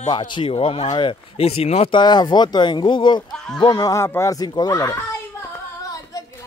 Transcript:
Va, chivo, vamos a ver. Y si no está esa foto en Google, vos me vas a pagar $5. Ay, va.